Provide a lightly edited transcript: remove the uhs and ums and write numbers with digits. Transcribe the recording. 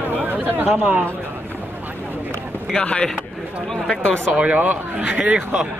啱啊！而家係逼到傻咗喺呢個。